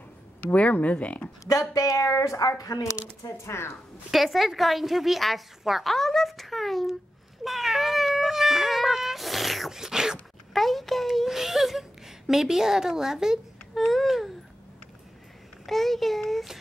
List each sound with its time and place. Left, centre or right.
0.4 s speech: left
1.4 s speech: left
3.4 s speech: left
4.1 s a woman's voice: centre
7.4 s cat: centre
10.5 s a woman's voice: centre
13.7 s a woman's voice: centre
15.6 s a woman's voice: centre